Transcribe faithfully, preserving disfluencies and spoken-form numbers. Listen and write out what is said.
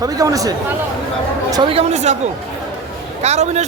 ছবি কেমন হয়েছে? ছবি কেমন হয়েছে আপু? কার অভিনয়?